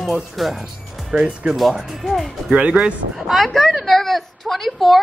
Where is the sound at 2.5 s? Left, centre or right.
Centre.